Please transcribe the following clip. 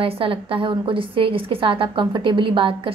ऐसा लगता है उनको, जिसके साथ आप कंफर्टेबली बात कर।